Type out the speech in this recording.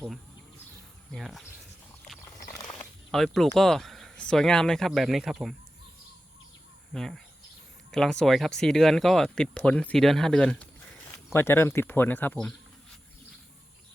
ผม เนี่ย เอาไปปลูกก็สวยงามเลยครับแบบนี้ครับผม เนี่ย กำลังสวยครับ4 เดือนก็ติดผล4 เดือน5 เดือน ก็จะเริ่มติดผลนะครับผม